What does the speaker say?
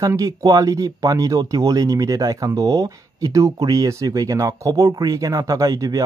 Khan ki quality pani to dibole nimite tai khan to etu kuri ase koi kena khobor kuri kena thaka etu bi.